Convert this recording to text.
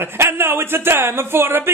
And now it's a time for a big